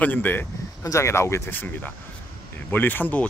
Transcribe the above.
전인데 현장에 나오게 됐습니다. 예, 멀리 산도.